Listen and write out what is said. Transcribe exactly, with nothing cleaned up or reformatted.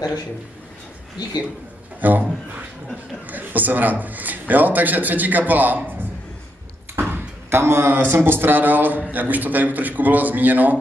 Neřeším. Díky. Jo. To jsem rád. Jo, takže třetí kapela. Tam jsem postrádal, jak už to tady trošku bylo zmíněno,